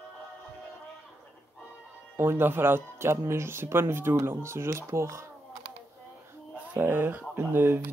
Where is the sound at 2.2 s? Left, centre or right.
Right.